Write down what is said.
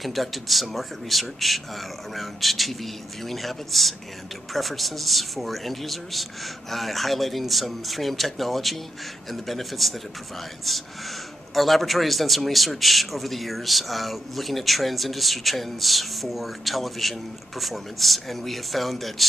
Conducted some market research around TV viewing habits and preferences for end users, highlighting some 3M technology and the benefits that it provides. Our laboratory has done some research over the years looking at trends, industry trends for television performance, and we have found that